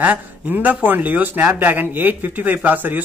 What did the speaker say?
இந்த போன்லயும் Snapdragon 855 processor use.